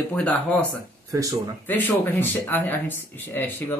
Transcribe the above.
Depois da roça. Fechou, né? Fechou, que a gente chega.